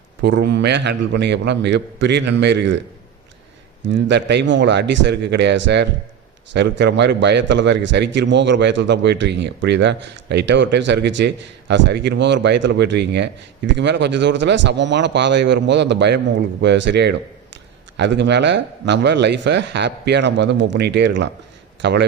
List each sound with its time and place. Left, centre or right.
0.2 s a man's voice: right
3.8 s a man's voice: right